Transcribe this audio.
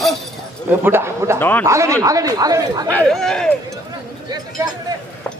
ఆగండి, ఆగండి, ఆగండి.